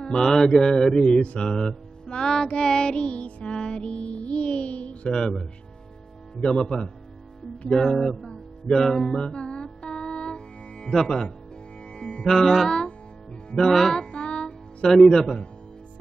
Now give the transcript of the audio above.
మాగరి సా. మాగరి సారి. శాబాష్. గమప గ గ మ ధప ధ ధ సని ధప.